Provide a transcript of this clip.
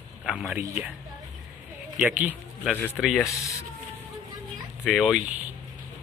Amarilla. Y aquí las estrellas de hoy.